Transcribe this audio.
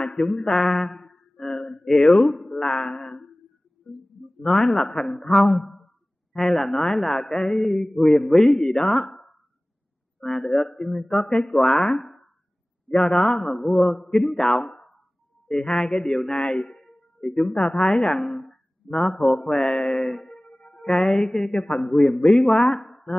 Chúng ta hiểu là nói là thần thông hay là nói là cái quyền bí gì đó mà được có kết quả, do đó mà vua kính trọng. Thì hai cái điều này thì chúng ta thấy rằng nó thuộc về cái phần quyền bí quá.